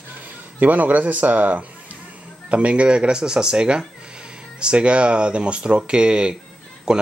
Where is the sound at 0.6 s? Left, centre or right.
Right.